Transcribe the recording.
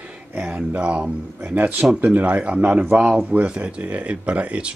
And that's something that I'm not involved with, but it's